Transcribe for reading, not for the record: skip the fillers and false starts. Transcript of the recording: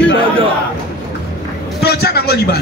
Totya bango libanda.